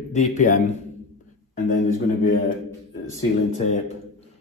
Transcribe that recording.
DPM, and then there's going to be a sealing tape.